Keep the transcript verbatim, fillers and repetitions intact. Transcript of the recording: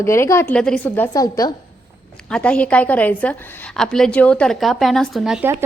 वगैरे घातलं तरीसुद्धा चालतं. आता हे काय करायचं, आपलं जो तडका पॅन असतो ना त्या.